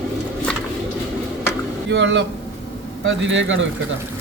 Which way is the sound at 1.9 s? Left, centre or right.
Right.